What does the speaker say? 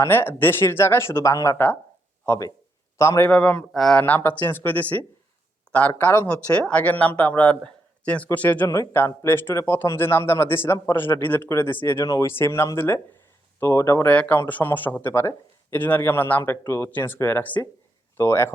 মানে দেশির জায়গায় শুধু বাংলাটা হবে। তো আমরা এইভাবে নামটা চেঞ্জ করে দিছি। তার কারণ হচ্ছে আগের নামটা আমরা চেঞ্জ করছি এর জন্যই, কারণ প্লে স্টোরে প্রথম যে নামটা আমরা দিছিলাম পরে সেটা ডিলিট করে দিছি, এর জন্য ওই সেম নাম দিলে তো ওটা পরে অ্যাকাউন্টে সমস্যা হতে পারে, এই জন্য আর কি আমরা নামটা একটু চেঞ্জ করে রাখছি। তো এখন।